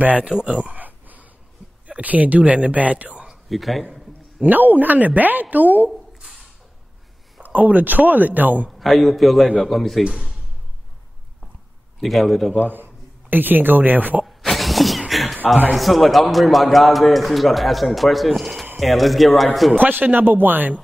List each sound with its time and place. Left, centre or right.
0.0 s speech: right
0.3 s speech: right
0.7 s a sound: right
1.9 s speech: right
3.4 s speech: centre
4.4 s a woman's voice: right
7.4 s a woman's voice: right
8.7 s a man's voice: centre
12.0 s a man's voice: centre
12.6 s speech: right
14.2 s a sound: centre
15.7 s a man's voice: centre
19.8 s a woman's voice: right